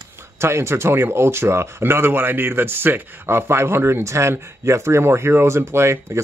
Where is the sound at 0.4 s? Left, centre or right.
Right.